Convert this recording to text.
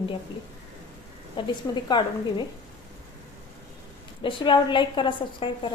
आपली त्या डिशमध्ये काढून घेऊया. रेसिपी आवड लाईक करा, सबस्क्राईब करा.